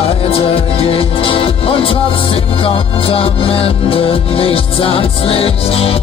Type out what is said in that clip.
Weitergeht. Und trotzdem kommt am Ende nichts ans Licht.